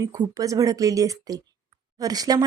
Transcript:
खूपच भडकलेली असते. हर्षला.